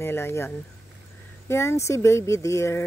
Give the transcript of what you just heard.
Nila yan. Yan si Baby Deer.